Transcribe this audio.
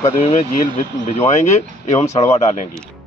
मुकदमे में जेल भिजवाएंगे एवं सड़वा डालेंगे।